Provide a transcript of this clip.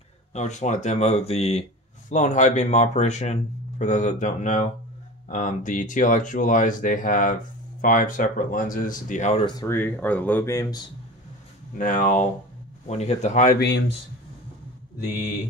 Now I just want to demo the low and high beam operation for those that don't know. The TLX JewelEyes, they have 5 separate lenses. The outer 3 are the low beams. Now, when you hit the high beams, the